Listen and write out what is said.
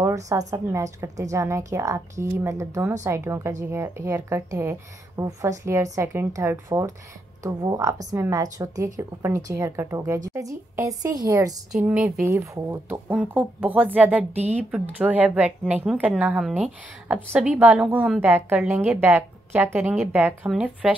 और साथ साथ मैच करते जाना है कि आपकी मतलब दोनों साइडों का जो है हेयर कट है वो first layer, second, third, fourth, तो वो आपस में मैच होती है कि ऊपर नीचे हेयर कट हो गया। जी ऐसे हेयर्स जिनमें वेव हो तो उनको बहुत ज़्यादा डीप जो है वेट नहीं करना हमने। अब सभी बालों को हम बैक कर लेंगे। बैक क्या करेंगे, बैक हमने फ्रेश।